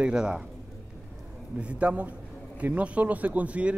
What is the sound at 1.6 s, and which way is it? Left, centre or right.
Speech, centre.